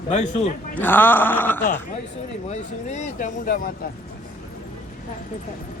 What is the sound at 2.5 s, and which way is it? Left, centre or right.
Speech, left.